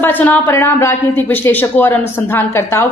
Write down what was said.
चुनाव परिणाम राजनीतिक विश्लेषकों और अनुसंधानकर्ताओं।